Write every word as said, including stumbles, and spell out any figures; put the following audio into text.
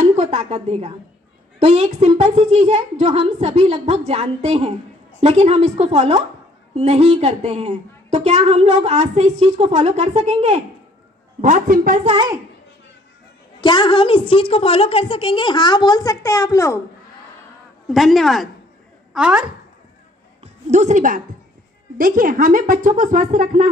को ताकत देगा। तो ये एक सिंपल सी चीज है जो हम सभी लगभग जानते हैं, लेकिन हम इसको फॉलो नहीं करते हैं। तो क्या हम लोग आज से इस चीज को फॉलो कर सकेंगे? बहुत सिंपल सा है। क्या हम इस चीज को फॉलो कर सकेंगे? हाँ बोल सकते हैं आप लोग। धन्यवाद। और दूसरी बात देखिए, हमें बच्चों को स्वस्थ रखना।